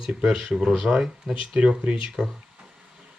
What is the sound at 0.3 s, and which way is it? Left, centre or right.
Speech, right.